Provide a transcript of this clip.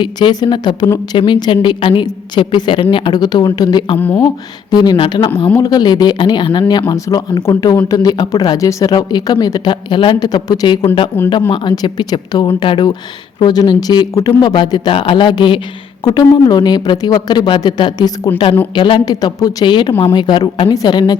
చేసిన తప్పును క్షమించండి అని చెప్పి శరణ్య అడుగుతూ ఉంటుంది. అమ్మో, దీని నటన మామూలుగా లేదే అని అనన్య మనసులో అనుకుంటూ ఉంటుంది. అప్పుడు రాజేశ్వరరావు ఇక మీదట ఎలాంటి తప్పు చేయకుండా ఉండమ్మా అని చెప్పి చెప్తూ ఉంటాడు. రోజు నుంచి కుటుంబ బాధ్యత అలాగే కుటుంబంలోనే ప్రతి ఒక్కరి బాధ్యత తీసుకుంటాను, ఎలాంటి తప్పు చేయను మామయ్య గారు అని శరణ్య.